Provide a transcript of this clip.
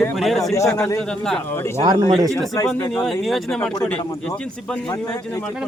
ಪರಿಹಾರ ಸಿಗ್ತಕ್ಕಂಥದ್ದಲ್ಲ. ಹೆಚ್ಚಿನ ಸಿಬ್ಬಂದಿ ನಿಯೋಜನೆ ಮಾಡ್ಕೊಡಿ, ಹೆಚ್ಚಿನ ಸಿಬ್ಬಂದಿ ನಿಯೋಜನೆ ಮಾಡ್ಕೊಡಿ.